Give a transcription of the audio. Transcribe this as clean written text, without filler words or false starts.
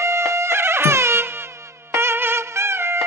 (no speech)